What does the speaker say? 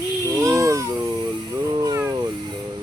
দোল দোল দোল দোল।